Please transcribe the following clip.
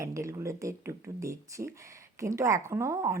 প্যান্ডেলগুলোতে একটু একটু দেখছি, কিন্তু এখনও।